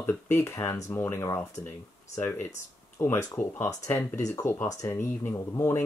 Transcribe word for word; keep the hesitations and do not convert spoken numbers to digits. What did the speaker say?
The big hands morning or afternoon? So it's almost quarter past ten, but is it quarter past ten in the evening or the morning?